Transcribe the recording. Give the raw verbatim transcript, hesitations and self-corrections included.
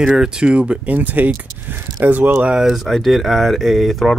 Tube intake, as well as I did add a throttle.